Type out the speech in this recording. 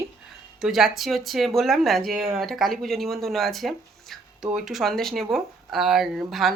তো যাচ্ছি হচ্ছে, বললাম না যে একটা কালী পুজো নিমন্ত্রণ আছে, তো একটু সন্দেশ নেব আর ভান।